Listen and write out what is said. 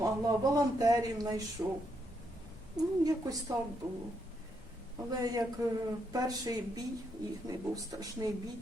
Волонтерів знайшов. Ну, якось так було. Але як перший бій, їхній був страшний бій.